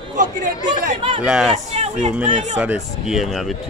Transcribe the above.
Last few minutes of this game here between.